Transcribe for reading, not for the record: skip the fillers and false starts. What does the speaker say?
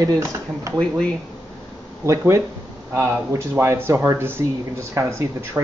It is completely liquid, which is why it's so hard to see. You can just kind of see the